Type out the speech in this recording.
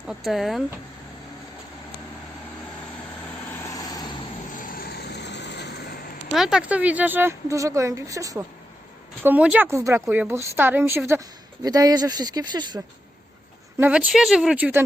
O ten. No ale tak to widzę, że dużo gołębi przyszło. Tylko młodziaków brakuje, bo stary mi się wydaje, że wszystkie przyszły. Nawet świeży wrócił ten.